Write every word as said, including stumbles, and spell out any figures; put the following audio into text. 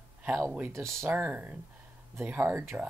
How we discern the hard drive.